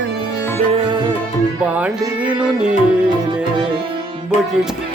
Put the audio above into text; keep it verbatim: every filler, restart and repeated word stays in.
ಬಾಂಡೀಲು ನೀನೆ, ಬಕೆಟ್.